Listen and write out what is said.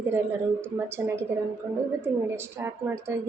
ಎಲ್ಲರೂ ತುಂಬ ಚೆನ್ನಾಗಿದ್ದೀರ ಅಂದ್ಕೊಂಡು ಇವತ್ತಿನ ವಿಡಿಯೋ ಸ್ಟಾರ್ಟ್ ಮಾಡ್ತಾ ಇದ್ದೀನಿ.